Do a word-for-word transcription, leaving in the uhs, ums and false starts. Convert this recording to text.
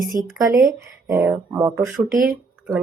শীতকালে মটরশুঁটির।